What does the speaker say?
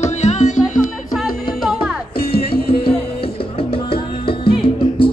Vai começar abrindo ao lado.